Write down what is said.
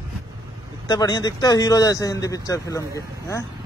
इतने बढ़िया दिखते हो हीरो जैसे हिंदी पिक्चर फिल्म के, हैं?